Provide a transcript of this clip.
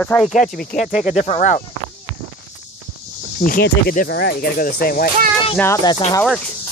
That's how you catch him. You can't take a different route. You can't take a different route. You got to go the same way. No, that's not how it works.